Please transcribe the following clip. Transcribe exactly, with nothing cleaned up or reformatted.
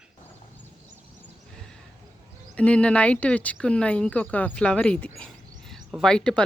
నిన్న నైట్ వెచ్చుకున్న ఇంకొక ఫ్లవర్ ఇది, వైట్.